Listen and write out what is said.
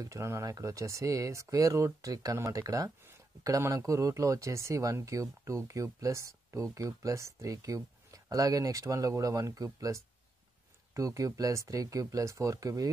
చూడండి, ఇక్కడ వచ్చేసి square root trick అనమాట. ఇక్కడ మనకు రూట్లో వచ్చేసి 1 cube 2 cube plus 2 cube plus 3 cube, అలాగే నెక్స్ట్ వన్లో కూడా 1 cube plus 2 cube plus 3 cube plus 4 cube.